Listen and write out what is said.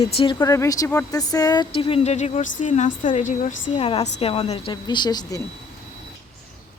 ঝির করে বৃষ্টি পড়তেছে, টিফিন রেডি করছি, নাস্তা রেডি করছি। আর আজকে আমাদের এটা বিশেষ দিন।